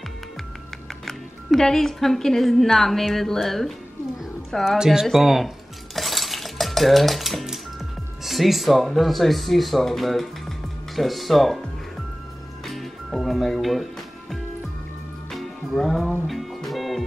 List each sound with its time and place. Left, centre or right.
1.0 s speech: centre
4.6 s speech: centre
5.9 s dishes: centre
8.2 s speech: centre
12.6 s music: centre
15.3 s music: centre